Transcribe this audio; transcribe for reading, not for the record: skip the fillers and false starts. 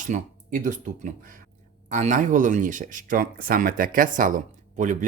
І доступно. А найголовніше, що саме таке сало полюбляє.